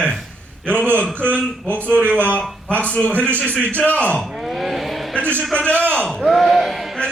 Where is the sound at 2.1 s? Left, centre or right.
Right.